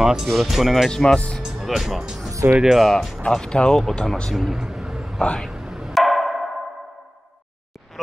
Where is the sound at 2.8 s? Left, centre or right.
Centre.